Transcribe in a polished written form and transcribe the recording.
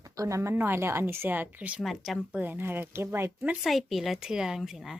ตัวนั้นมันน้อยแล้ว อันนี้เสื้อคริสต์มาส jumper นะคะก็เก็บไว้มันใส่ปีละเทื่อจั่งซี้นะ